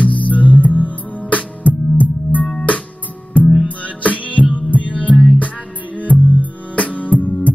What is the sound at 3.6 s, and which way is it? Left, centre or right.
Music, left.